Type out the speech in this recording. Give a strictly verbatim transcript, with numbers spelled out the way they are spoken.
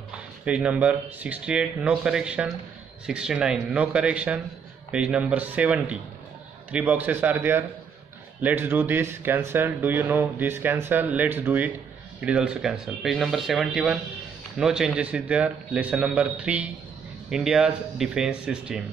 Page number sixty-eight, no correction. sixty-nine, no correction. Page number seventy, three boxes are there. Let's do this, cancel. Do you know this, cancel. Let's do it. It is also cancel. Page number seventy-one, no changes is there. Lesson number three, India's defense system.